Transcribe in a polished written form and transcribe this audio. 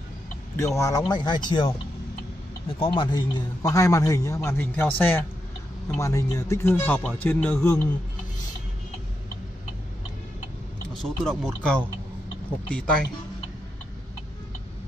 Điều hòa nóng lạnh hai chiều. Có màn hình, có hai màn hình nhá, màn hình theo xe, màn hình tích hợp ở trên gương. Số tự động một cầu, hộp tì tay.